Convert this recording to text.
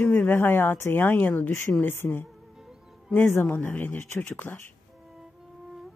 Ölümü ve hayatı yan yana düşünmesini ne zaman öğrenir çocuklar?